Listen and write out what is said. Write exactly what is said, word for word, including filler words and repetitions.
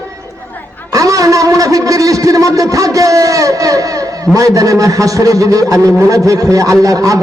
আমার নাম মুনাফিকদের লিস্টের মধ্যে থাকে, ময়দানে হাসরে যদি আমি মুনাফিক হয়ে আল্লাহর।